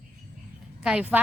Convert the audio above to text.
ไก่ฟ้า